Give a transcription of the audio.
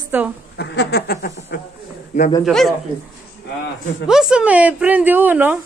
Ne abbiamo già troppi. Posso me prendi uno?